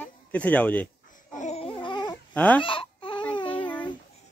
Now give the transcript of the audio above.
کتھے جاؤ جے؟ ہاں؟